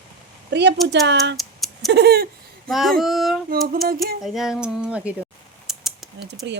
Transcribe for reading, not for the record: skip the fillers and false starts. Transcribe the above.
പ്രിയ പൂച്ച ബാബു. നോക്ക് നോക്കിയേ. അത് ഞാൻ നോക്കിയിട്ട്. പ്രിയ.